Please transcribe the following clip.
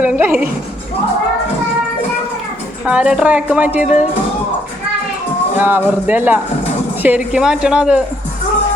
ആരാ ട്രാക്ക് മാറ്റിയത്? ആ, വെറുതെ അല്ല, ശരിക്കും മാറ്റണം അത്.